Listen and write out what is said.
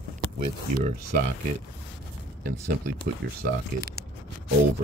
with your socket and simply put your socket over.